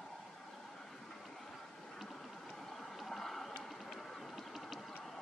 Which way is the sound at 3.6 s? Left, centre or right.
Centre.